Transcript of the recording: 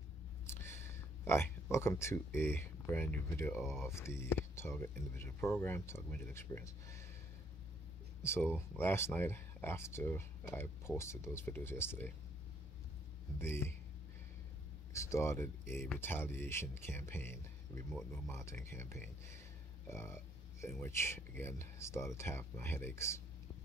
Hi, welcome to a brand new video of the Target Individual Program, Target Individual Experience. So last night, after I posted those videos yesterday, they started a retaliation campaign, remote no monitoring campaign, in which again started to have my headaches.